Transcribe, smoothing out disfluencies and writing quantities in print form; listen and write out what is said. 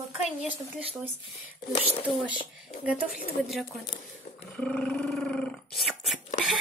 Конечно, пришлось. Ну что ж, готов ли твой дракон?